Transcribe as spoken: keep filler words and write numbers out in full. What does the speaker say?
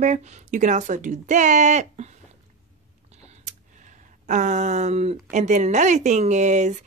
You can also do that. Um, and then another thing is,